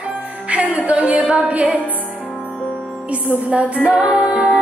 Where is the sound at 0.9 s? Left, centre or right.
Right.